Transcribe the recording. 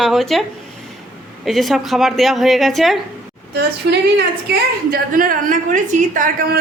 হয়েছে। এই যে সব খাবার দেওয়া হয়ে গেছে। তো শুনে নিন আজকে যার জন্য রান্না করেছি তার কেমন।